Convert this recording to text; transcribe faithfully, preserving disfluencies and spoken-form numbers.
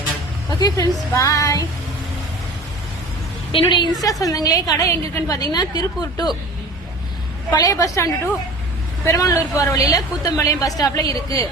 Okay friends, பாய். என்னுடைய Insta சொந்தங்களே, கடை எங்க இருக்குன்னு பாத்தீங்கன்னா திருப்பூர் டு பழைய bus stand to Perumanallur போற வழியில கூத்தம்பாளையம் பஸ் ஸ்டாப்ல இருக்கு.